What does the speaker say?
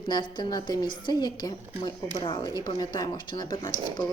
Віднести на те місце, яке ми обрали. І пам'ятаємо, що на 15,5.